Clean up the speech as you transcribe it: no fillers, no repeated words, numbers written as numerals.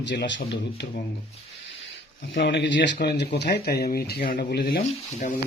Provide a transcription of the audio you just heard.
জেলা সদর, উত্তরবঙ্গ। আপনারা অনেকে জিজ্ঞেস করেন যে কোথায়, তাই আমি ঠিকানাটা বলে দিলাম। এটা আমাদের।